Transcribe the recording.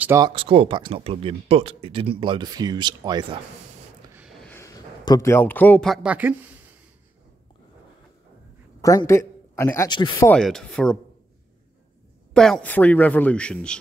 Start, because CoilPAK's not plugged in, but it didn't blow the fuse either. Plugged the old coil pack back in, cranked it, and it actually fired for about 3 revolutions.